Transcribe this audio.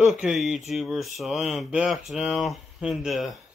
Okay, YouTubers, so I am back now in the